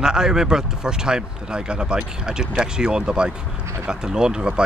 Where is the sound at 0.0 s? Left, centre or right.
Centre.